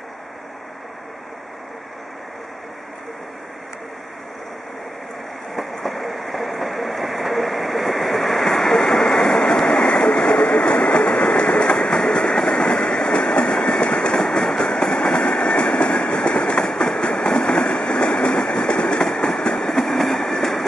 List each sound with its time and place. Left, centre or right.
5.9 s vehicle: centre
8.5 s train: centre
9.3 s vehicle: left
9.7 s train: left